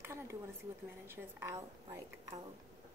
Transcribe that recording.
I kind of do want to see what the manager is out, like out.